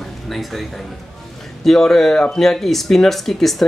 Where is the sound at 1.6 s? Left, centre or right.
Centre.